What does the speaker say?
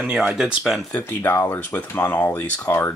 And, you know, I did spend $50 with him on all these cards.